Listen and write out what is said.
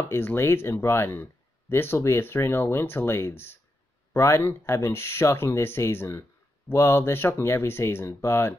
Is Leeds and Brighton. This will be a 3-0 win to Leeds. Brighton have been shocking this season. Well, they're shocking every season, but